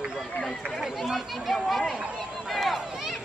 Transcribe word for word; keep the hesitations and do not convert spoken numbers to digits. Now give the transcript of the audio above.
Take most of your ball.